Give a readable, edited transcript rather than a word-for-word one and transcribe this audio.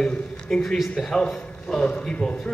Increase the health of people through.